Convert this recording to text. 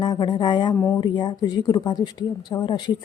गणराया मोरया, तुझी कृपादृष्टी आमच्यावर अशीच.